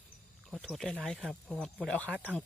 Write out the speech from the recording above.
ขอโทษหลายๆครับ เพราะว่าบ่ได้เอาขาตั้ง